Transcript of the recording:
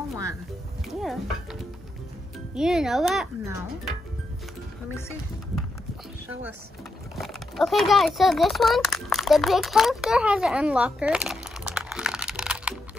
One. Yeah. You know that? No. Let me see. Show us. Okay, guys, so this one, the big character has an unlocker.